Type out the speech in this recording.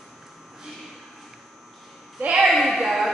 There you go.